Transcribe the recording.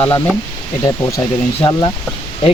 আলামিন এটা পৌঁছায় দেবেন ইনশাআল্লাহ। এই।